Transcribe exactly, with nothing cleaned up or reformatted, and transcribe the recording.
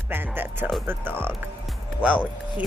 Bandetto the dog. Well, he.